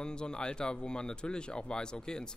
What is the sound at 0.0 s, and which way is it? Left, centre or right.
Speech, centre.